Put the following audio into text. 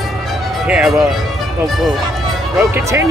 Here, we'll continue.